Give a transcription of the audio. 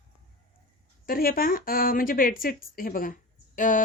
तर हे पहा, म्हणजे बेडशीट हे बघा.